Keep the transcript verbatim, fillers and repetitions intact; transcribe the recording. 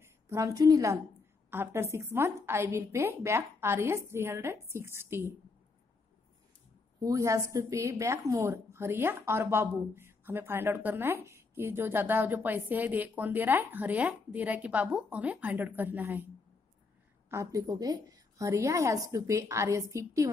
From Chunilal. After six month I will pay back R S three hundred sixty. Who has to pay back more, Hariya or Babu? हमें find out करना है कि जो ज़्यादा जो पैसे है दे कौन दे रहा है, हरिया दे रहा है कि बाबू, हमें फाइंड आउट करना है। आप लिखोगे Hariya has to pay R S fifty.